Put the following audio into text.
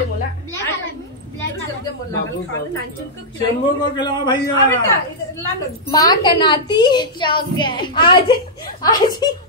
शंभू को खिलाओ भैया। माँ का नाती आज।